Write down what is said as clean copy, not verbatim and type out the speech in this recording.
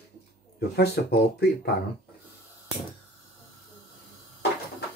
So first of all, put your pan on.